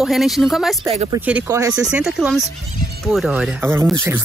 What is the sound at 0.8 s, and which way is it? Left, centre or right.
Speech, centre.